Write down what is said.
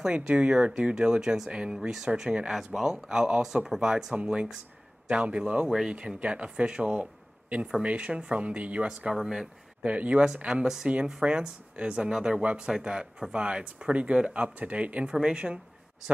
Definitely do your due diligence in researching it as well. I'll also provide some links down below where you can get official information from the US government. The US Embassy in France is another website that provides pretty good up-to-date information.